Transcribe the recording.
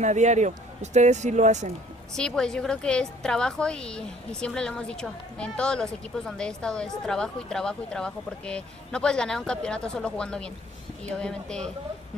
A diario, ustedes sí lo hacen. Sí, pues yo creo que es trabajo y siempre lo hemos dicho, en todos los equipos donde he estado es trabajo y trabajo y trabajo, porque no puedes ganar un campeonato solo jugando bien y obviamente.